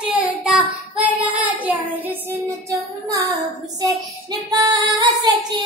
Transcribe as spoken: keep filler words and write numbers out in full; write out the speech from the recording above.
सजदा, फराज अर्श न चूमा हुसैन का। सजदा।